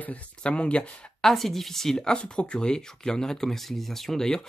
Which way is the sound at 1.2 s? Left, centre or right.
Centre.